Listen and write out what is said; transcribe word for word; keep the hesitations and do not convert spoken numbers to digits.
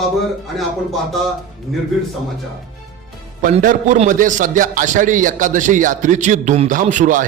बाबर आणि आपण पाहता निर्भीड समाचार. पंढरपूरमध्ये सध्या आषाढी एकादशी यात्रेची धूमधाम सुरू आहे.